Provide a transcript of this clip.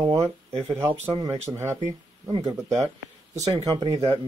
What? If it helps them, makes them happy, I'm good with that. The same company that